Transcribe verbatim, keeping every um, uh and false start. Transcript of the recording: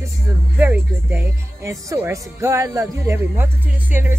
This is a very good day. And source, God love you to every multitude of sinners.